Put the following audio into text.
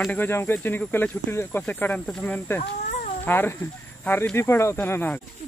Mandi ko jom ked chi niku kele chuti led kowa sekad ente pe mente. Har idi pado tana na.